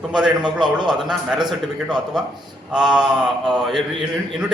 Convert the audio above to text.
ಕುಟುಂಬದ ಹೆಣ್ಮಕ್ಳು ಅವಳು ಅದನ್ನು ಮ್ಯಾರೇಜ್ ಸರ್ಟಿಫಿಕೇಟು ಅಥವಾ.